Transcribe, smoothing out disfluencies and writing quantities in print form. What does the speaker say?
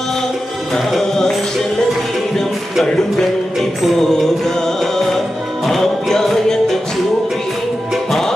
నాశల తీరం అడుగంటి పోగా ఆప్యాయత చూపి.